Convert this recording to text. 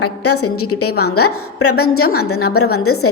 கரெக்டாக செஞ்சுக்கிட்டே வாங்க. பிரபஞ்சம் அந்த நபரை வந்து